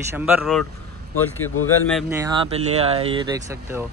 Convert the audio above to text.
Bishambar road बोल के Google map ने यहाँ पे ले आया, ये देख सकते हो।